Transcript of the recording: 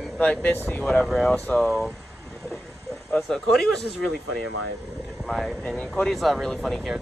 Like basically whatever. Also, Cody was just really funny in my opinion. Cody's a really funny character.